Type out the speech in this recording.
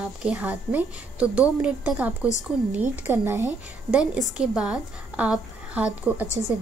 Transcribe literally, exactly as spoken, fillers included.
आपके हाथ में। तो दो मिनट तक आपको इसको नीट करना है। Then इसके बाद आप हाथ को अच्छे से।